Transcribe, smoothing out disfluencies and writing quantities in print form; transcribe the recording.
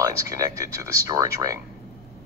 Lines connected to the storage ring.